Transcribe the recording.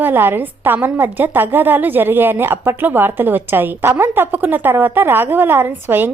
Lawrence, Thaman మధ్య తగాదాలు జరిగాయని అప్పట్లో వార్తలు వచ్చాయి. తమన్ తప్పుకున్న తర్వాత రాఘవ లారెన్స్ స్వయంగా